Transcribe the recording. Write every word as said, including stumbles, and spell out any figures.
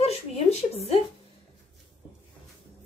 غير شوية ماشي بزاف.